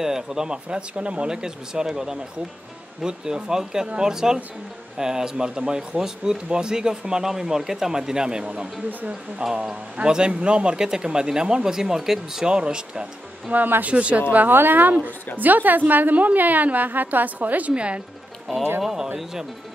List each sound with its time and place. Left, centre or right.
0.0 s speech: centre; by 1.3 s right
1.3 s speech: centre
9.4 s speech: right; by 12.4 s centre
12.4 s speech: right
13.5 s a woman's voice: right
13.8 s speech: right
14.5 s a woman's voice: right
17.7 s speech: right
18.8 s speech: centre